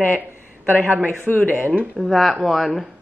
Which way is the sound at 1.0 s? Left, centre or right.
Left.